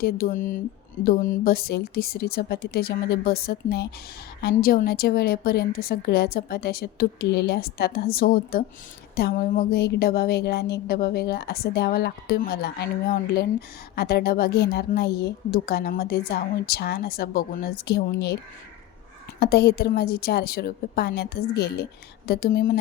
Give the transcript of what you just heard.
ते दोन दोन बसेल, तिसरी चपाती त्याच्यामध्ये बसत नाही आणि जेवणाच्या वेळेपर्यंत सगळ्या चपात्या अशा तुटलेल्या असतात, असं होतं. त्यामुळे मग एक डबा वेगळा आणि एक डबा वेगळा असं द्यावा लागतो आहे मला. आणि मी ऑनलाईन आता डबा घेणार नाही आहे, दुकानामध्ये जाऊन छान असं बघूनच घेऊन येईल. आता हे तर माझे 400 रुपये पाण्यातच गेले. तर तुम्ही म्हणा.